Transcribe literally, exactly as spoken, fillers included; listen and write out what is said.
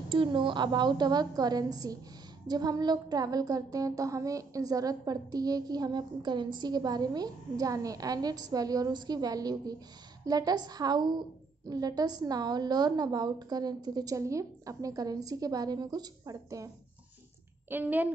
To know about our currency. जब हम लोग ट्रैवल करते हैं तो हमें ज़रूरत पड़ती है कि हमें अपनी करेंसी के बारे में जानें and its value, और उसकी वैल्यू की। Let us how let us now learn about currency. तो चलिए अपने करेंसी के बारे में कुछ पढ़ते हैं। इंडियन।